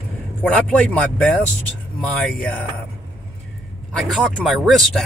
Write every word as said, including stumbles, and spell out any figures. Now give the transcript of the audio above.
When I played my best, my uh, I cocked my wrist out.